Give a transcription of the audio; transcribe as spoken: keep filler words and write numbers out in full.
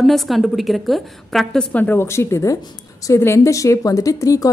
Corners கண்டுபிடிக்கிறதுக்கு practice பண்ணுற work sheet இது. ஸோ இதில் எந்த ஷேப் வந்துட்டு த்ரீ.